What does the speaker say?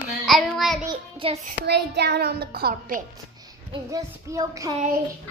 Everybody just lay down on the carpet and just be okay.